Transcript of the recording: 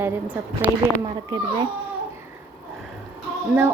എല്ലാവരും സബ്സ്ക്രൈബ് ചെയ്യാൻ മറക്കരുത്. ഇന്ന്.